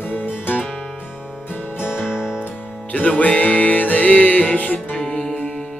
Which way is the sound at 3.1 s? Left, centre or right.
Left.